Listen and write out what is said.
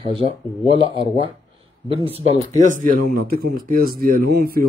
حاجة ولا أروع. بالنسبة للقياس ديالهم نعطيكم القياس ديالهم. فيهم.